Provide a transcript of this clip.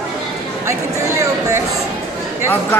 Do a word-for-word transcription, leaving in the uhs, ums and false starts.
I can do a little bit. I've got.